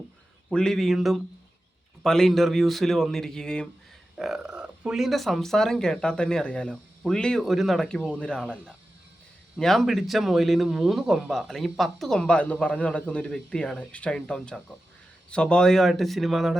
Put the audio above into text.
പുള്ളി വീണ്ടും പല ഇന്റർവ്യൂസിൽ വന്നിരിക്കുകയും പുള്ളീന്റെ സംസാരം കേട്ടാൽ തന്നെ അറിയാലോ, പുള്ളി ഒരു നടക്ക് പോകുന്ന ഒരാളല്ല. ഞാൻ പിടിച്ച മൊയിലിന് 3 കൊമ്പ അല്ലെങ്കിൽ 10 കൊമ്പ എന്ന് പറഞ്ഞ് നടക്കുന്ന ഒരു വ്യക്തിയാണ് ഷൈൻ ടോം ചാക്കോ. സ്വാഭാവികമായിട്ട് സിനിമാ നടൻ.